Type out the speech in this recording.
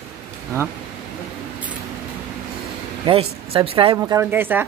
Ha? Guys, subscribe mo karon guys ha.